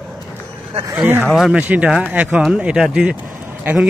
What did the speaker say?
এই হাওয়ার মেশিনটা এখন এটা এখন।